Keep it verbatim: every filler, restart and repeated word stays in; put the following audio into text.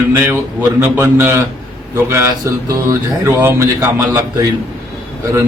निर्णय वरनं पण जो काय असेल तो जाहीर व्हावा, म्हणजे कामाला लागता येईल, कारण.